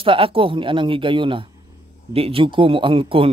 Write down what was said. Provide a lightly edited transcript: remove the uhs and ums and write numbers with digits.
Basta ako ni anang higayuna, di jud ko mo angkon.